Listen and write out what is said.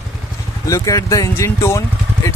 Look at the engine tone.